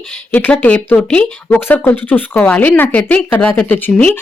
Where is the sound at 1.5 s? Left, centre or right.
Left.